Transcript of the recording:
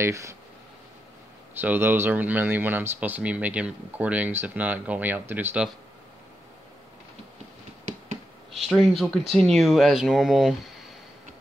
So those are mainly when I'm supposed to be making recordings, if not going out to do stuff. Streams will continue as normal.